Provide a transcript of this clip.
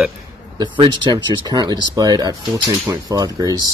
The fridge temperature is currently displayed at 14.5 degrees.